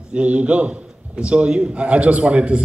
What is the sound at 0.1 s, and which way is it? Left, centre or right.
A man's voice, right.